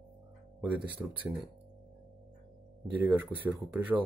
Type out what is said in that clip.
Вот этой струбциной деревяшку сверху прижал.